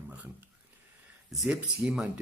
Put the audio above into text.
Machen. Selbst jemand,